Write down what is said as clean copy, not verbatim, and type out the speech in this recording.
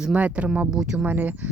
З метр, мабуть, у мене.